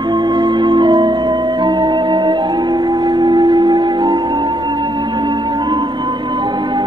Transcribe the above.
(no speech)